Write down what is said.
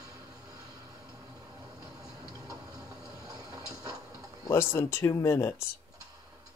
Less than 2 minutes.